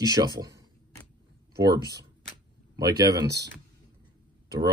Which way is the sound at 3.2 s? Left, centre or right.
Right.